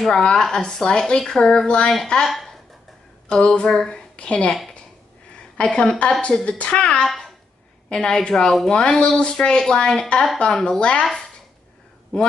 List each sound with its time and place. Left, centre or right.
0.0 s a woman's voice: centre
2.2 s a sound: centre
3.3 s a woman's voice: centre
4.5 s speech: centre
5.6 s a woman's voice: centre
7.1 s babbling: centre
7.9 s a woman's voice: centre